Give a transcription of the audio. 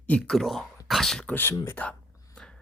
이끌어 가실 것입니다.